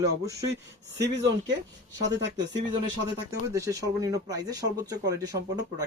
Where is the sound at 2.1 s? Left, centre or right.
Right.